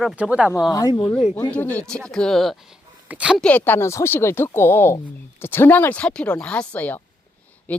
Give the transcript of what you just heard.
저보다 뭐 아이 몰라요. 원균이 참패했다는 소식을 듣고 전황을 살피러 나왔어요.